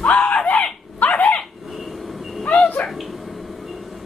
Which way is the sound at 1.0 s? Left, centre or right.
Left.